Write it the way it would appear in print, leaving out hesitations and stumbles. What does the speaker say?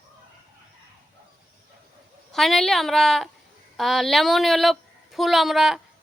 Finally আমরা lemon yellow ফুল আমরা।